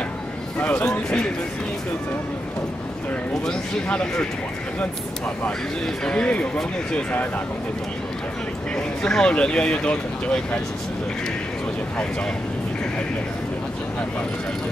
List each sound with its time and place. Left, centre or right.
0.6 s speech: centre
0.9 s speech: centre
3.4 s speech: centre
6.0 s speech: centre
8.7 s speech: centre